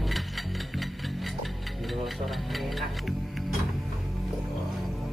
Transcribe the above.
Yo ora enak.